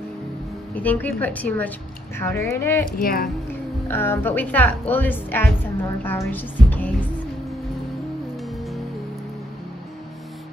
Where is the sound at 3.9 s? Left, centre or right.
Centre.